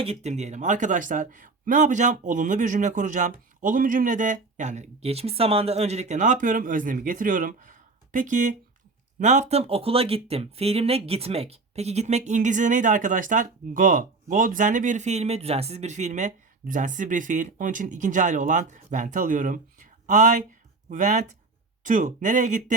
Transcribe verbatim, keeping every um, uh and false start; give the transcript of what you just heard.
Gittim diyelim. Arkadaşlar, ne yapacağım? Olumlu bir cümle kuracağım. Olumlu cümlede, yani geçmiş zamanda öncelikle ne yapıyorum? Öznemi getiriyorum. Peki ne yaptım? Okula gittim. Fiilim ne? Gitmek. Peki gitmek İngilizce'de neydi arkadaşlar? Go. Go düzenli bir fiil mi? Düzensiz bir fiil mi? Düzensiz bir fiil. Onun için ikinci hali olan went alıyorum. I went to. Nereye gittim?